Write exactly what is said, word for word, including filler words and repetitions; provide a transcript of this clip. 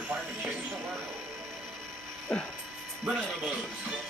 Banana Boat.